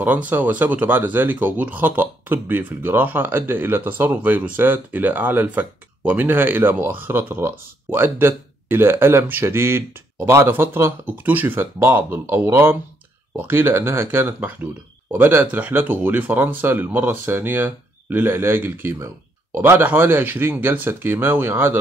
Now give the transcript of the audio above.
فرنسا، وثبت بعد ذلك وجود خطأ طبي في الجراحة أدى إلى تسرب فيروسات إلى أعلى الفك ومنها إلى مؤخرة الرأس، وأدت إلى ألم شديد. وبعد فترة اكتشفت بعض الأورام وقيل أنها كانت محدودة، وبدأت رحلته لفرنسا للمرة الثانية للعلاج الكيماوي. وبعد حوالي 20 جلسة كيماوي عاد.